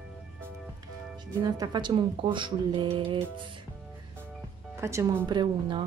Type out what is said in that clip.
Și din asta facem un coșuleț. Facem împreună.